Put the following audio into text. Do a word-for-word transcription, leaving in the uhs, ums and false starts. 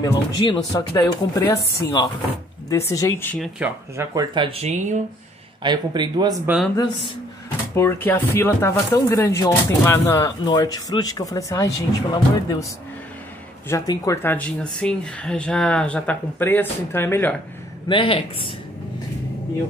Melondino, só que daí eu comprei assim, ó. Desse jeitinho aqui, ó. Já cortadinho. Aí eu comprei duas bandas, porque a fila tava tão grande ontem lá na, no Hortifruti que eu falei assim, ai gente, pelo amor de Deus. Já tem cortadinho assim, já, já tá com preço, então é melhor. Né, Rex? E eu